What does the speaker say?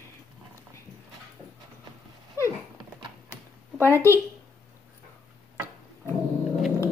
Bon appetit.